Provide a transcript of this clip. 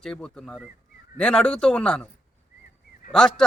చేయబోతున్నారు? నేను అడుగుతూ ఉన్నాను, రాష్ట్ర